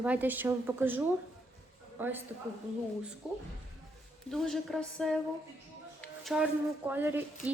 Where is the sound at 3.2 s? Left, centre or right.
Centre.